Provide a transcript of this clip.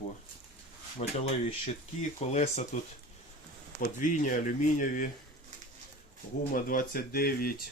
Металеві щитки, колеса тут подвійні, алюмінієві, гума 29.